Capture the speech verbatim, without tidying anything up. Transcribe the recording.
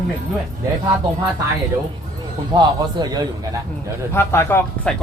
เหม็นด้วย เดี๋ยวไอ้ผ้าตรงผ้าตายเนี่ยเดี๋ยวคุณพ่อเขาเสื้อเยอะอยู่เหมือนกันนะเดี๋ยวเดี๋ยว ผ้าตายก็ใส่